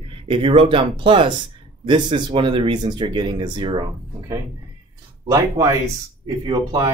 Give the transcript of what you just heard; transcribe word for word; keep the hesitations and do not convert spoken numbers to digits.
If you wrote down plus, this is one of the reasons you're getting a zero, okay? Likewise, if you apply